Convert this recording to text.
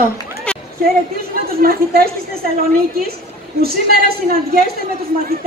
Χαιρετίζουμε τους μαθητές της Θεσσαλονίκης που σήμερα συναντιέστε με τους μαθητές.